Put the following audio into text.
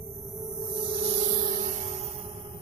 (no speech)